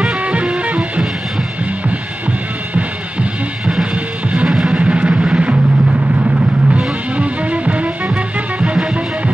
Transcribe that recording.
(no speech)